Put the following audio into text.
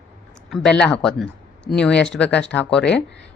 ಬೆಲ್ಲ ಹಾಕೋದನ್ನ ನೀವು ಎಷ್ಟು ಬೇಕಷ್ಟು ಹಾಕೋರಿ.